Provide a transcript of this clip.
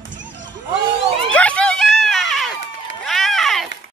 Christian, yes! Yes!